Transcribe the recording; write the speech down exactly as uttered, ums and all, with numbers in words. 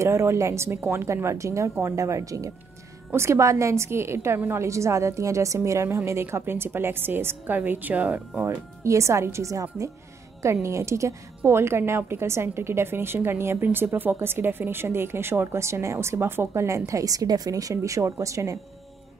Mirror और lens में कौन कन्वर्जिंग है और कौन डाइवर्जिंग है। उसके बाद लेंस की टर्मिनोलॉजीज आ जाती हैं, जैसे मिरर में हमने देखा principal axis, curvature और ये सारी चीज़ें आपने करनी है, ठीक है। पोल करना है, ऑप्टिकल सेंटर की डेफिनेशन करनी है, प्रिंसिपल फोकस की डेफिनेशन देख लें, शॉर्ट क्वेश्चन है। उसके बाद फोकल लेंथ है, इसकी डेफिनेशन भी शॉर्ट क्वेश्चन है।